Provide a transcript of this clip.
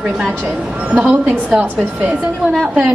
Imagine. And the whole thing starts with fear. Is anyone out there?